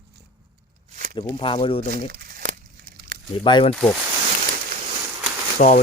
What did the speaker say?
เดี๋ยวผมพามาดูตรงนี้ นี่ใบมันปก ตอ